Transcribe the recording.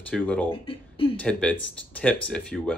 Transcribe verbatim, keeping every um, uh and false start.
Two little tidbits, tips, if you will.